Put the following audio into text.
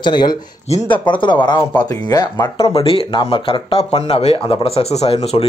பிரச்சனைகள் இந்த படத்தில் வராமல் பார்த்துக்குங்க. மற்றபடி நாம் கரெக்டாக பண்ணாவே அந்த படம் சக்ஸஸ் ஆயிரும்னு சொல்லி.